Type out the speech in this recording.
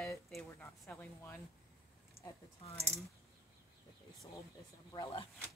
They were not selling one at the time that they sold this umbrella.